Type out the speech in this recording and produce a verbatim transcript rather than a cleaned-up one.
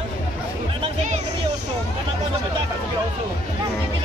Nang sing keri usum, nang kanca pecah gak kira usum.